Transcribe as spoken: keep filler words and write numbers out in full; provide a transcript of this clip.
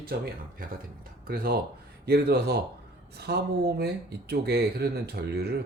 점 이 암페어가 됩니다. 그래서 예를 들어서 삼 옴의 이쪽에 흐르는 전류를